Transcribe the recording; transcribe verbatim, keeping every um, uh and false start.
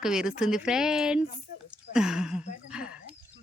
విరుస్తుంది friends.